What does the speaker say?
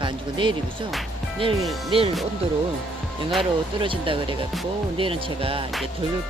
아니고 내일이죠. 내일 온도로 영하로 떨어진다 그래갖고 내일은 제가 이제 돌.